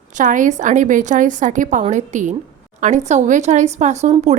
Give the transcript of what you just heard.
40 आणि 42साठी 2.75 आणि 44पासून पुढे.